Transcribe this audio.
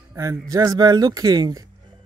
And just by looking